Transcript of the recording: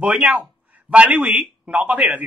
Với nhau. Và lưu ý nó có thể là gì?